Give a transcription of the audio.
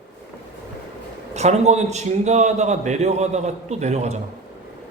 다른 거는 증가하다가 내려가다가 또 내려가잖아.